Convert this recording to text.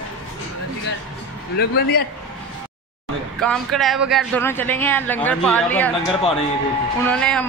काम कराए बगैर दोनों चलेंगे, लंगर पा लिया। लंगर पा रहे हैं उन्होंने। हम।